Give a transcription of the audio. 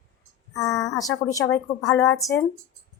আশা করি সবাই খুব ভালো আছেন।